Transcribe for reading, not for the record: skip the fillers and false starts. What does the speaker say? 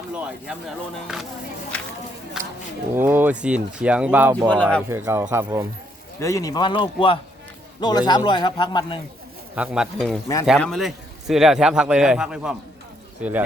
300แถมเนื้อโลนึง โอ้ซีนเชียงบ้าวบอยคือเก่าครับผม เหลืออยู่นี่ประมาณโลกว่าโลละ300ครับพักมัดหนึ่ง ผักมัดหนึ่ง แม่น แถม แถมไปเลย ซื้อแล้วแถมผักไปเลย พักไปพร้อม ซื้อแล้ว